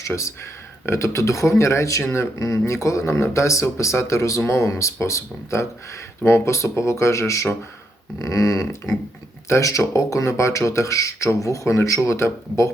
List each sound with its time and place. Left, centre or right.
0.0 s speech: left
8.2 s a sound: left
9.5 s speech: left